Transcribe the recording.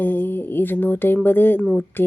250, 100.